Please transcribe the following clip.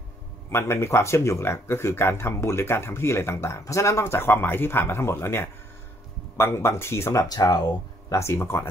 มันมีความเชื่อมโยงแล้วก็คือการทำบุญหรือการทำพิธีอะไรต่างๆ เพราะฉะนั้นนอกจากความหมายที่ผ่านมาทั้งหมดแล้วเนี่ย บางทีสำหรับชาวราศีมังกร